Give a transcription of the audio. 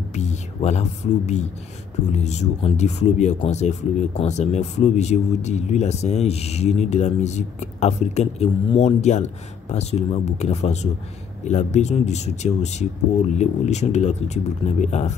Voilà Floby. Tous les jours, on dit Floby est conseil, Floby est conseil. Mais Floby, je vous dis, lui là, c'est un génie de la musique africaine et mondiale, pas seulement Burkina Faso. Il a besoin du soutien aussi pour l'évolution de la culture burkinabé.